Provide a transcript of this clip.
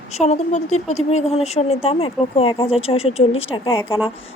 সনাতন পদ্ধতির প্রতি ভরি গহনা স্বর্ণের দাম 1,01,640 টাকা 1 আনা।